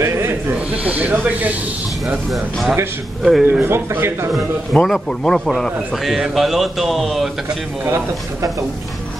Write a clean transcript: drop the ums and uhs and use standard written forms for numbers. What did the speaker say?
לאט לאט. בקשר. למחוק את הקטע הזה. מונופול, מונופול אנחנו משחקים. בלוטו, תקשיבו. קראת טעות.